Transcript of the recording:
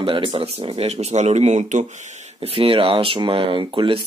Bella riparazione. Quindi adesso questo qua lo rimonto e finirà insomma in collezione.